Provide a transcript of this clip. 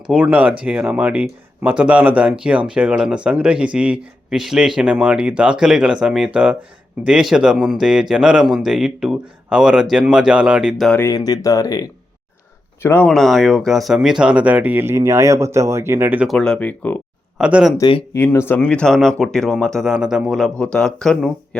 ಪೂರ್ಣ ಅಧ್ಯಯನ ಮಾಡಿ, ಮತದಾನದ ಅಂಕಿಅಂಶಗಳನ್ನು ಸಂಗ್ರಹಿಸಿ, ವಿಶ್ಲೇಷಣೆ ಮಾಡಿ, ದಾಖಲೆಗಳ ಸಮೇತ ದೇಶದ ಮುಂದೆ, ಜನರ ಮುಂದೆ ಇಟ್ಟು ಅವರ ಜನ್ಮ ಜಾಲಾಡಿದ್ದಾರೆ ಎಂದಿದ್ದಾರೆ. ಚುನಾವಣಾ ಆಯೋಗ ಸಂವಿಧಾನದ ಅಡಿಯಲ್ಲಿ ನ್ಯಾಯಬದ್ಧವಾಗಿ ನಡೆದುಕೊಳ್ಳಬೇಕು. ಅದರಂತೆ ಇನ್ನು ಸಂವಿಧಾನ ಕೊಟ್ಟಿರುವ ಮತದಾನದ ಮೂಲಭೂತ ಹಕ್ಕನ್ನು.